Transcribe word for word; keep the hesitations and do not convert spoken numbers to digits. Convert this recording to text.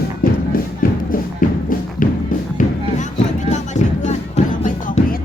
ไม่ต้องมาชิดเพื่อนถอยออกไปสองเมตร